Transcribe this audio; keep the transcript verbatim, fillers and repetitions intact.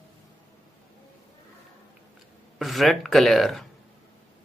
Red color.